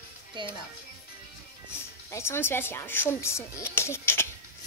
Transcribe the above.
Genau. Weil sonst wäre es ja schon ein bisschen eklig.